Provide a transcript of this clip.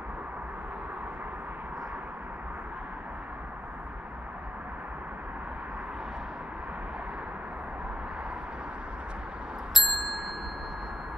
(no speech)